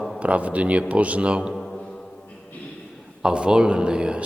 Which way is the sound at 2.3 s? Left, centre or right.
Left.